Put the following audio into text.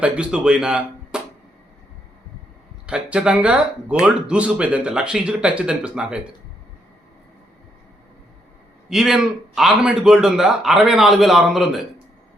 తగ్గిస్తూ పోయినా ఖచ్చితంగా గోల్డ్ దూసుకుపోయింది అంతే. 1,00,000 ఈజీగా టచ్ అయింది అనిపిస్తుంది నాకైతే. Even ornament gold ఉందా, 64,600 ఉంది అది.